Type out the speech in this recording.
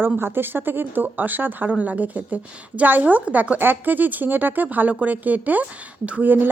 গরম ভাতের সাথে কিন্তু অসাধারণ লাগে খেতে। যাই হোক, দেখো 1 কেজি ঝিঙেটাকে ভালো করে কেটে ধুয়ে নিলাম।